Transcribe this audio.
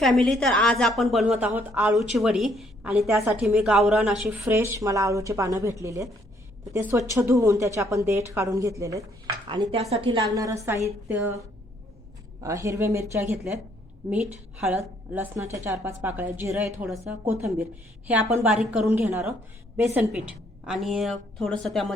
Family, तर आज आपण बनवत आहोत आळूची वडी आणि त्यासाठी मी गावरान अशी फ्रेश मला आळूची पानं भेटलेली आहेत. तर ते स्वच्छ धुवून त्याचे आपण देठ काढून घेतलेले आहेत आणि त्यासाठी लागणारं साहित्य हिरव्या मिरच्या घेतल्यात, मीठ, हळद, लसणाच्या 4-5 पाकळ्या, जिरं आहे थोडंसं, कोथिंबीर, हे आपण बारीक करून घेणार आहोत, बेसन पीठ आणि थोडंसं त्यामध्ये.